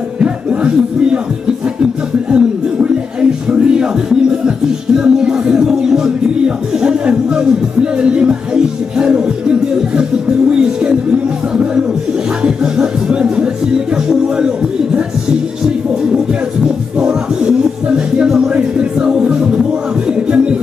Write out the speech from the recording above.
وعنده سمية كيتحكم في الأمن ولا عايش حرية، اللي ما سمعتوش كلامو مصيركم والكريه. أنا هو ولد فلان اللي ما عايش بحالو، كندير الخير في الدرويش كنبني مستقبلو. الحقيقة غتبان هادشي اللي كنقول والو، هادشي شايفو وكاتبو في الصورة. المجتمع ديالنا مريض كنساوه في المقبورة كاملين.